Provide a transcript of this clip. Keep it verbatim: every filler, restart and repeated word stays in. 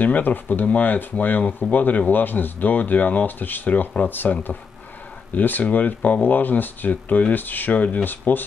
Сантиметров поднимает в моем инкубаторе влажность до девяноста четырёх процентов. Если говорить по влажности, то есть еще один способ.